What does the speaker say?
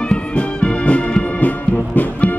(no speech)